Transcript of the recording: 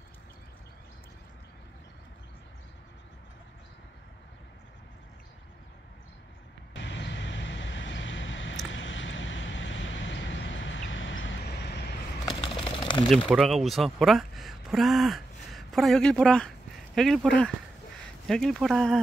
이제 보라가 웃어. 보라, 보라, 보라, 여길 보라, 여길 보라, 여길 보라.